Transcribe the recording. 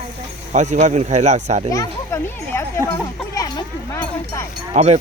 เขาสิว่าเป็นไข้รากสาดได้ไหม ยากูก็มีแล้วแต่ว่าของกูย่านมันขึ้นมาทางใต้ เอาไป